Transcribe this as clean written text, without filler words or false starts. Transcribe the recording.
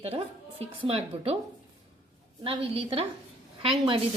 ಈ ಥರ ಫಿಕ್ಸ್ ಮಾಡಿಬಿಟ್ಟು ನಾವು ಇಲ್ಲಿ ಈ ಥರ ಹ್ಯಾಂಗ್ ಮಾಡಿದ್ರೆ.